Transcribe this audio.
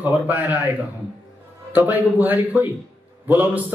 खबर पाएर आएका हौँ। तपाईँको बुहारी खोइ? बोलाउनुहोस्।